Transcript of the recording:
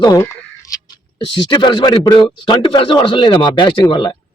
60% మరి ఇప్పుడు 20% వర్షం లేదమ్మా బ్లాస్టింగ్ వల్ల.